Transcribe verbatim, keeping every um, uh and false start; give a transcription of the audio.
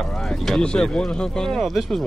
You just have one hook on No, no, this was.